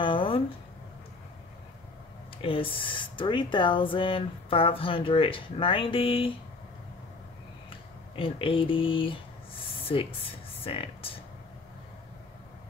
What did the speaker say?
Is 3,590 and 86 cents.